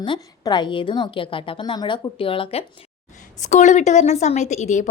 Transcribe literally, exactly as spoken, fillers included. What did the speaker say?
ഒന്ന് ട്രൈ ചെയ്ത് നോക്കിയേക്കാട്ടോ. അപ്പം നമ്മുടെ കുട്ടികളൊക്കെ സ്കൂൾ വിട്ട് വരുന്ന സമയത്ത് ഇതേപോലെ.